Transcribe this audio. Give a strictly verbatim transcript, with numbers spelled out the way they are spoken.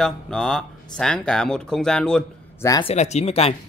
Đó, sáng cả một không gian luôn. Giá sẽ là chín mươi cành.